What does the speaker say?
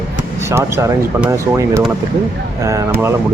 Shorts arrange பண்ண Sony நிறுவனத்துக்கு நம்மளால்.